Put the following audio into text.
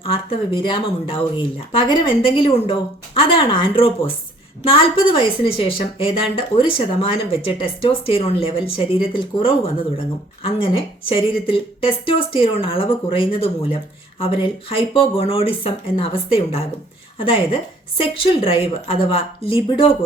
ആർത്തവ വിരാമം ഉണ്ടാവുകയില്ല. പകരം എന്തെങ്കിലും ഉണ്ടോ? അതാണ് ആൻഡ്രോപോസ്. 40 വയസ്സിന് ശേഷം ഏതാണ്ട് 1% വെച്ച് ടെസ്റ്റോസ്റ്റിറോൺ ലെവൽ ശരീരത്തിൽ കുറവ് വന്നു തുടങ്ങും. അങ്ങനെ ശരീരത്തിൽ ടെസ്റ്റോസ്റ്റിറോൺ അളവ് കുറയുന്നത് മൂലം അവരിൽ ഹൈപ്പോഗൊണോഡിസം എന്ന അവസ്ഥയുണ്ടാകും. അതായത് സെക്ഷൽ ഡ്രൈവ് അഥവാ ലിബിഡോ.